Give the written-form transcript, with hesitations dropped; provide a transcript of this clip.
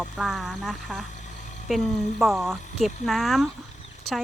ปลานะคะ เป็นบ่อเก็บน้ำใช้